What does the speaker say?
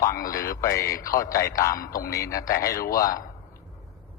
ฟังหรือไปเข้าใจตามตรงนี้นะแต่ให้รู้ว่า